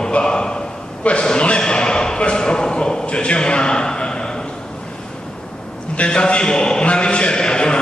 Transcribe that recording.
Barocco. Questo non è barocco, questo è rococò, cioè c'è un tentativo, una ricerca di una